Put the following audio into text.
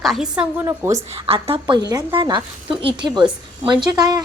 काहीच सांगू नकोस. आता पहिल्यांदा ना तू इथे बस. म्हणजे काय?